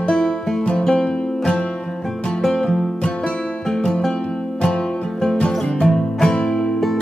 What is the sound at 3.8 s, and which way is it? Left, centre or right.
Music, centre.